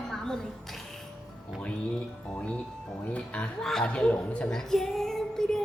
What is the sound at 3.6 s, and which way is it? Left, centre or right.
Speech, centre.